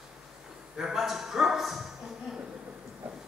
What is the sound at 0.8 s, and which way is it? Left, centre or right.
Speech, centre.